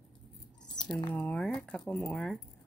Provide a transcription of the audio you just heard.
Some more, a couple more.